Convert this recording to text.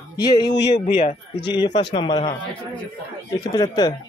ये भैया, ये फर्स्ट नंबर, हाँ, 175।